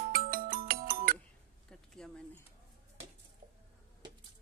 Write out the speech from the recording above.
ये कट किया मैंने।